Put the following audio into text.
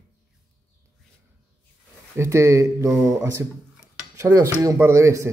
Este ya lo había subido un par de veces.